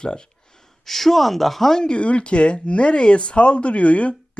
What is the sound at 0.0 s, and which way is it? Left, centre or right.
Speech, left.